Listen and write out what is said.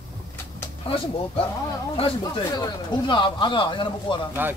하나씩 먹을까? 하나씩 먹자 이거. 봉준아, 아가 이거 하나 먹고 가라. 나.